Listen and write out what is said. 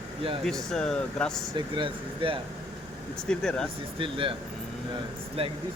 Yeah, This grass, The grass is there. It's still there, ah? It's still there. Yeah, it's like this.